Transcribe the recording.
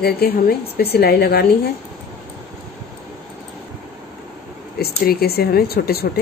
करके हमें इस पे सिलाई लगानी है। इस तरीके से हमें छोटे छोटे।